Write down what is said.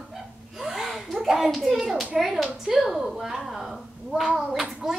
Look at the turtle. Turtle too. Wow. Whoa, it's going.